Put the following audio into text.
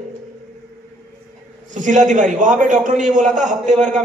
सुशीला तिवारी, वहां पे डॉक्टर ने ये बोला था हफ्ते भर का।